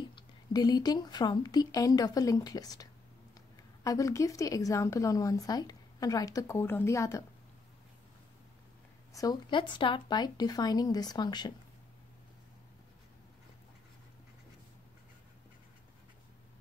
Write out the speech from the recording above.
Deleting from the end of a linked list. I will give the example on one side and write the code on the other. So let's start by defining this function.